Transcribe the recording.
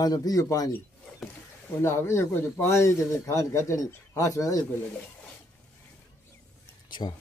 پیو پانی۔ انہاں ایہہ کجھ پانی تے کھنڈ گھتنی، ہتھ ایہہ کجھ لگا۔ اچھا۔